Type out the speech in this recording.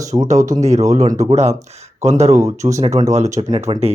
Suit అవుతుంది ఈ role అంటూ కూడా కొందరు చూసినటువంటి వాళ్ళు చెప్పినటువంటి.